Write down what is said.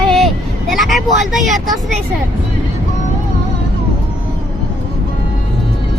हे त्याला काय बोलता येतच नाही सर.